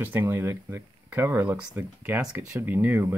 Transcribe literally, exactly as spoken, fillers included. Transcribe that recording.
Interestingly, the, the cover looks, the gasket should be new, but